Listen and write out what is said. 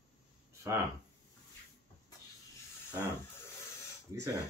Fam. Fam. What you saying?